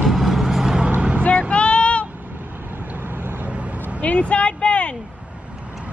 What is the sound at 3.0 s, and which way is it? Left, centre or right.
Vehicle, right.